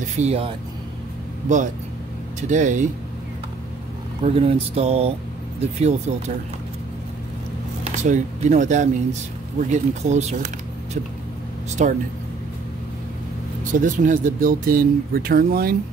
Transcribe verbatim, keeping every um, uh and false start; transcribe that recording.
The Fiat. But today we're gonna install the fuel filter. So you know what that means. We're getting closer to starting it. So this one has the built-in return line.